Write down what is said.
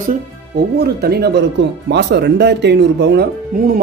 ஒவ்வொரு தனிநபருக்கும் மாதம் 2500 பவுனா 3.